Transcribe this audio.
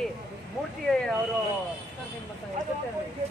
ಮೂರ್ತಿ ಅವರು. ಸರ್, ನಿಮ್ಮ ಹೆಸರು?